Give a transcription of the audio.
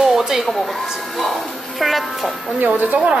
너 어제 이거 먹었지? 플래터. 언니 어제 저거랑.